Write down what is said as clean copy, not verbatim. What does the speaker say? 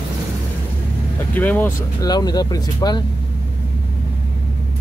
Aquí vemos la unidad principal.